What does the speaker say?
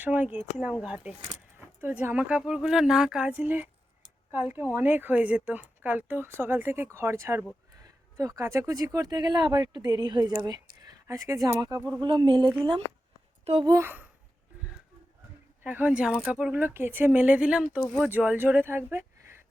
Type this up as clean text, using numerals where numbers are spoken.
সময় গিয়েছিলাম ঘাটে, তো জামা কাপড়গুলো না কাচলে কালকে অনেক হয়ে যেত। কাল তো সকাল থেকে ঘর ছাড়বো, তো কাচাকুচি করতে গেলে আবার একটু দেরি হয়ে যাবে। আজকে জামা কাপড়গুলো মেলে দিলাম, তবু এখন জামা কাপড়গুলো কেচে মেলে দিলাম, তবুও জল ঝরে থাকবে।